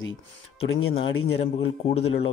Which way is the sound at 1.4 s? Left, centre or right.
Left.